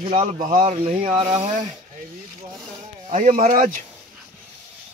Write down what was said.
फिलहाल बाहर नहीं आ रहा है। आइए महाराज।